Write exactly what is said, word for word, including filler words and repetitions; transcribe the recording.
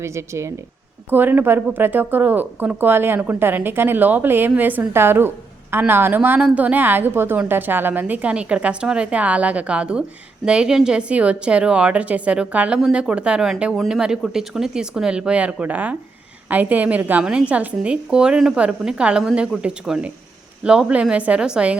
Visit చేయండి. కోరిన పరుపు ప్రతి ఒక్కరూ కొనుక్కోవాలి అనుకుంటారండి. కానీ లోపల ఏం వేసి ఉంటారు అన్న అనుమానంతోనే ఆగిపోతూ ఉంటారు చాలామంది. కానీ ఇక్కడ కస్టమర్ అయితే అలాగా కాదు, ధైర్యం చేసి వచ్చారు, ఆర్డర్ చేశారు, కళ్ళ ముందే కుడతారు అంటే ఉండి మరీ కుట్టించుకుని తీసుకుని వెళ్ళిపోయారు కూడా. అయితే మీరు గమనించాల్సింది, కోరిన పరుపుని కళ్ళ ముందే కుట్టించుకోండి, లోపల ఏం వేశారో స్వయంగా.